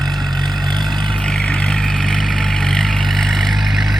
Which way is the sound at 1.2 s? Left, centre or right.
Centre.